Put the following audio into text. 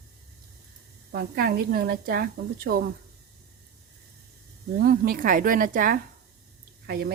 วางก้างนิดนึงนะจ๊ะคุณผู้ชม มีไข่ด้วยนะจ๊ะ ไข่ยังไม่